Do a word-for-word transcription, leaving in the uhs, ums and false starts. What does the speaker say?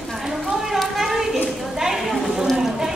あの顔色明るいですよ。大丈夫よ、もう。